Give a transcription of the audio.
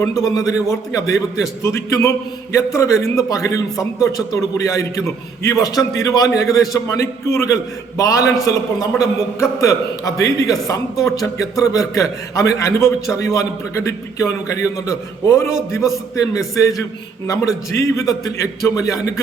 കൊണ്ടുവന്നതിനെ ഓർത്ത് ഞാൻ ദൈവത്തെ സ്തുതിക്കുന്നു. എത്ര പേർ ഇന്ന് പകലിലും സന്തോഷത്തോടു കൂടിയായിരിക്കുന്നു? ഈ വർഷം തീരുവാൻ ഏകദേശം മണിക്കൂറുകൾ ബാലൻസ് ഉള്ളപ്പോൾ നമ്മുടെ മുഖത്ത് ആ ദൈവിക സന്തോഷം എത്ര പേർക്ക് അവൻ അനുഭവിച്ചറിയുവാനും പ്രകടിപ്പിക്കുവാനും കഴിയുന്നുണ്ട്? ഓരോ ദിവസത്തെ മെസ്സേജും നമ്മുടെ ജീവിതത്തിൽ ഏറ്റവും വലിയ അനുഗ്രഹം.